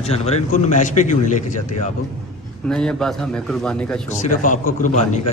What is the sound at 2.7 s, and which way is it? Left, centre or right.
A man's voice, centre.